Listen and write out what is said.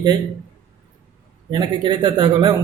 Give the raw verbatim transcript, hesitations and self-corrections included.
எனக்கு கிடைத்த தகவலை.